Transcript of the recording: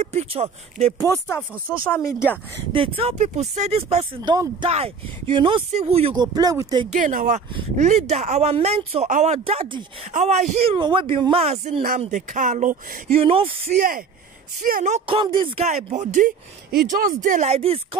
Picture dey post am for social media, dey tell people say this person don die. You no see who you go play with again. Our leader, our mentor, our daddy, our hero wey be Mazi Nnamdi Kanu. You no fear, fear no come this guy body. E just dey like this.